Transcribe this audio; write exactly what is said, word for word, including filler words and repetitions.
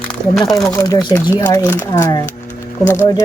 Huwag na kayo mag-order sa G R N R. Kung mag-order